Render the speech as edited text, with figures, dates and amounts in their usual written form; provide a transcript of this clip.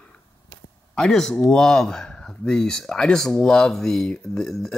I just love these. I just love the.